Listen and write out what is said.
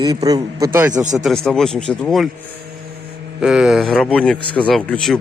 І питається все 380 вольт. Работник сказав, включив.